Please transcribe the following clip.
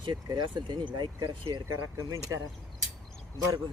शेतकरी असेल त्यांनी लाईक करा, शेअर करा, कमेंट करा. बरोबर.